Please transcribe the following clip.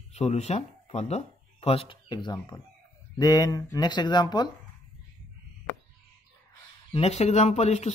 Solution for the first example. Then next example. Next example is to